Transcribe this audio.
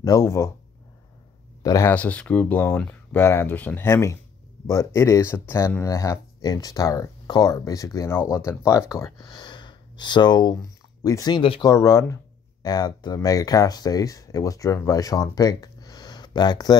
Nova that has a screw blown Brad Anderson Hemi, but it is a 10.5 inch tire car, basically an Outlaw 10.5 car. So we've seen this car run at the Mega Cash Days. It was driven by Sean Pink back then.